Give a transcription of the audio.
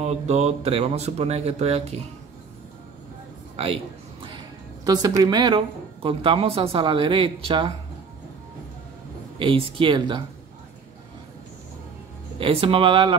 2, 3. Vamos a suponer que estoy aquí. Ahí. Entonces primero contamos hacia la derecha e izquierda. Eso me va a dar la